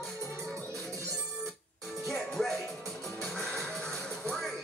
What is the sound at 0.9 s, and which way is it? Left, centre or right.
Music, right.